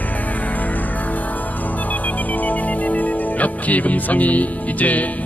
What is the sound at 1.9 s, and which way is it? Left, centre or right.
Music, left.